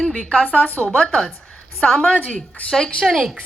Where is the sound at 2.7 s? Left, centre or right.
Centre.